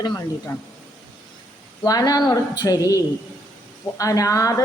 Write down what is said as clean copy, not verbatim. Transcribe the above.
വേണ്ടിയിട്ടാണ്. വനനിർജ്ജരി അനാഥ.